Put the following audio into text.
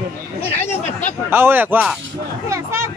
Aqghoe aqgeu-aq.